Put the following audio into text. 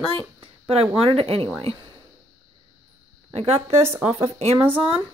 Night, but I wanted it anyway. I got this off of Amazon.